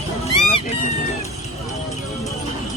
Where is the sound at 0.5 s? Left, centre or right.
Centre.